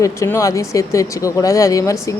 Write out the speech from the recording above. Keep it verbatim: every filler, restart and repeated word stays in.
வச்சிடணும், அதையும் சேர்த்து வச்சுக்கக்கூடாது. அதே மாதிரி சிங்க்.